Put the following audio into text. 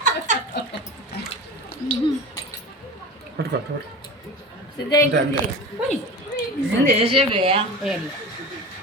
పట్టుకో పట్టుకో. సిద్ధ. అంతే, అంతే. ముందు వేసేవే.